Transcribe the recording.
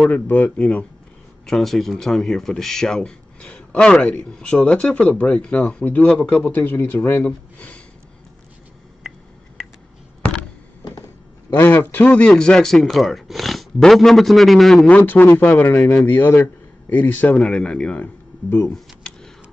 But, you know, trying to save some time here for the show. Alrighty, so that's it for the break. Now, we do have a couple things we need to random. I have two of the exact same card. Both numbered to 99, 125 out of 99, the other 87 out of 99. Boom.